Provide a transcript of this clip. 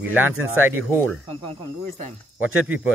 We land inside the hole. Come, come, come. Do this time. Watch it, people.